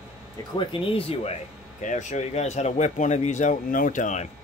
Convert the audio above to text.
The quick and easy way. Okay, I'll show you guys how to whip one of these out in no time.